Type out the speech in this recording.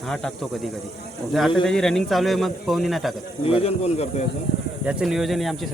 हा, टाकतो कधी कधी. जर आता त्याची रनिंग चालू आहे, मग पवनी नाही टाकत. नियोजन कोण करतं याचं? याचं नियोजन हे आमची.